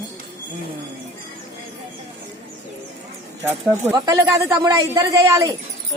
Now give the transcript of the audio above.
ఒక్కళ్ళు కాదు తమ్ముడా, ఇద్దరు చేయాలి.